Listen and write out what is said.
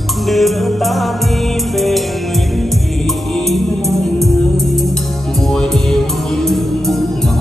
Đưa ta đi về nguyên thủy loài người, mùa yêu như.